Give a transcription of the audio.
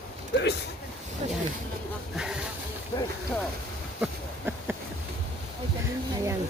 Ayan. Ayan.